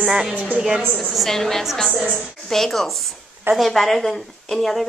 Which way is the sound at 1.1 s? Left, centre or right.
Centre.